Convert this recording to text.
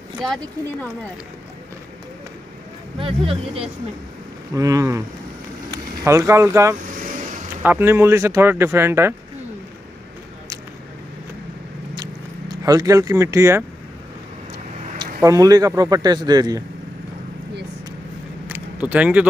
ज़्यादा तीखी नहीं नाम है, मैं अच्छी लग रही है टेस्ट में। हल्का हल्का अपनी मूली से थोड़ा डिफरेंट है, हल्की हल्की मीठी है और मूली का प्रॉपर टेस्ट दे रही है। तो thank you.